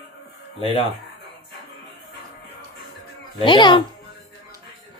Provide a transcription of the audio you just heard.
Lay down. Lay down.